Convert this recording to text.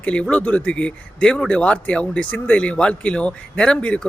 எவ்வளோ தூரத்துக்கு தேவனுடைய வார்த்தை அவங்களுடைய சிந்தையிலையும் வாழ்க்கையிலும் நிரம்பி இருக்கிறோம்.